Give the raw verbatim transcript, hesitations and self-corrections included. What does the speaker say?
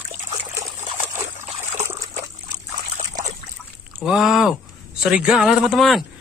Wow, serigala teman-teman.